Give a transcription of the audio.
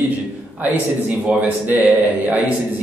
Aí você desenvolve SDR, aí você